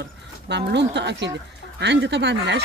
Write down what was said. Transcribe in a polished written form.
بعمل لهم طاقة كده. عندي طبعا العيش.